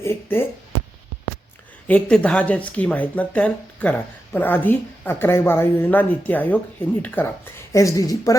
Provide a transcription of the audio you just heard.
1 ते 10 ज्या स्कीम आहेत ना, त्या करा, पण आधी 11वी 12वी योजना, नीती आयोग हे नीट करा. SDG परत.